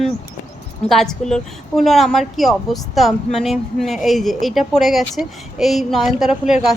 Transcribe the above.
গাছগুলোর আমার কি অবস্থা, মানে এই যে এইটা পড়ে গেছে, এই নয়নতারা ফুলের গাছ।